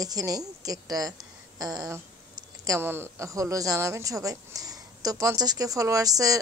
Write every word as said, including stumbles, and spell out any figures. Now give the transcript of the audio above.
দেখে নেই কেকটা কেমন হলো, জানাবেন সবাই। তো পঞ্চাশ কে ফলোয়ার্সের।